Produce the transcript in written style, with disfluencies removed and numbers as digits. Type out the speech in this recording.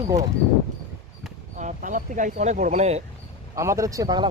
গরম। আর তালাবটি গাইস অনেক বড়, মানে আমাদের হচ্ছে বাংলা।